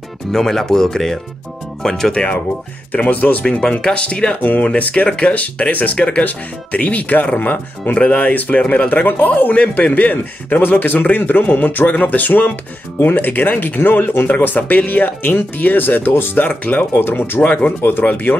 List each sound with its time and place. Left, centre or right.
0.3 s speech: centre
2.9 s speech: left
3.4 s speech: centre
3.8 s speech: left
4.4 s speech: left
4.6 s speech: left
7.9 s speech: left
16.1 s speech: left
16.4 s speech: left
17.0 s speech: left
17.4 s speech: left
18.0 s speech: left